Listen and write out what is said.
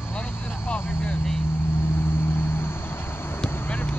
As long as you didn't pop, you're good. Ready for